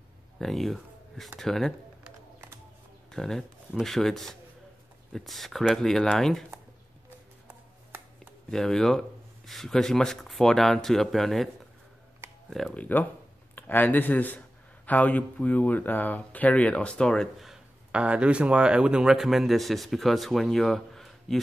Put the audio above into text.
Then you just turn it, make sure it's correctly aligned. There we go. Because you must fall down to a bayonet. There we go. And this is how you would carry it or store it. The reason why I wouldn't recommend this is because when you're